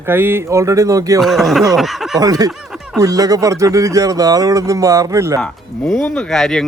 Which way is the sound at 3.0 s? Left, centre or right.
Centre.